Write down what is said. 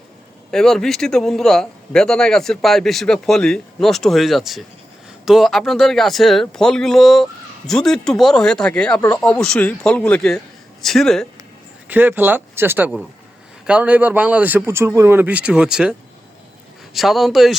এবার বৃষ্টিতে বন্ধুরা বেদানা গাছের প্রায় বেশিরভাগ ফলই নষ্ট হয়ে যাচ্ছে। তো আপনাদের গাছের ফলগুলো যদি একটু বড় হয়ে থাকে, আপনারা অবশ্যই ফলগুলোকে ছিঁড়ে খেয়ে ফেলার চেষ্টা করুন, কারণ এবার বাংলাদেশে প্রচুর পরিমাণে বৃষ্টি হচ্ছে। সাধারণত এই